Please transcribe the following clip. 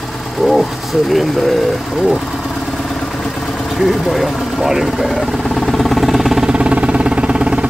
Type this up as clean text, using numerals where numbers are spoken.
Ух, цилиндры, ух, ты моя маленькая.